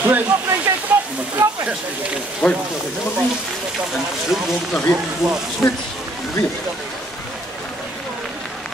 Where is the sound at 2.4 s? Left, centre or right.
Centre.